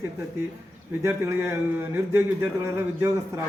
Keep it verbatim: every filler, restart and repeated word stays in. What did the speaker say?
ಸಿಗ್ತೈತಿ ವಿದ್ಯಾರ್ಥಿಗಳಿಗೆ. ನಿರುದ್ಯೋಗಿ ವಿದ್ಯಾರ್ಥಿಗಳೆಲ್ಲ ಉದ್ಯೋಗಸ್ಥರ.